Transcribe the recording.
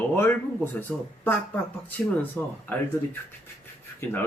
넓은 곳에서 빡빡빡 치면서 알들이 퓨퓨퓨퓨.